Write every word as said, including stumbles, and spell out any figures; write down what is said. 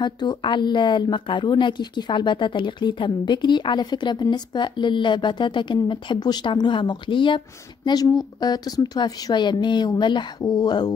نحطو على المقارونه كيف كيف على البطاطا اللي قليتها من بكري. على فكرة بالنسبة للبطاطا كان ما تحبوش تعملوها مقلية نجموا تصمتوها في شوية ماء وملح. و...